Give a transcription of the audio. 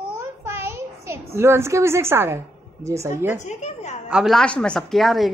4 5 6। लो अंश के भी 6 आ गए जी, सही है। अब लास्ट में सबके आ रहे।